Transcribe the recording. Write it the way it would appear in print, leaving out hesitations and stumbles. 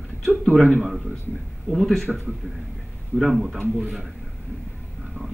ちょっと裏にもあるとですね、表しか作ってないんで、裏も段ボールだらけなんでね。